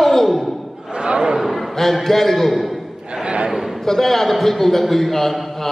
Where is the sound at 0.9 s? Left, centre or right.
Right.